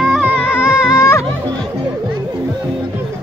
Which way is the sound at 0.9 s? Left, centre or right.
Left.